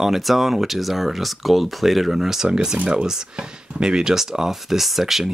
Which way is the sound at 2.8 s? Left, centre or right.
Right.